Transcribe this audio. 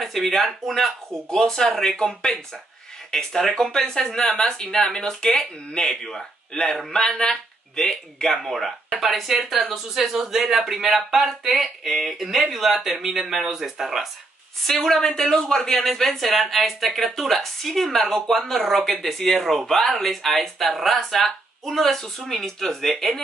Recibirán una jugosa recompensa. Esta recompensa es nada más y nada menos que Nebula, la hermana de Gamora. Al parecer, tras los sucesos de la primera parte, Nebula termina en manos de esta raza. Seguramente los guardianes vencerán a esta criatura. Sin embargo, cuando Rocket decide robarles a esta raza uno de sus suministros de